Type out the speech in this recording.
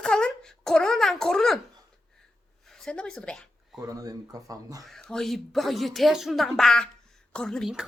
Kalın, koronadan korunun. Sen ne yapıyorsun be? Korona benim kafamda. Ay be, yeter şundan be. Korona benim.